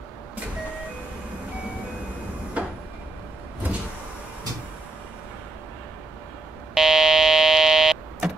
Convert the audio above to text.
(no speech)